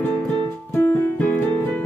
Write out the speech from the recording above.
(no speech)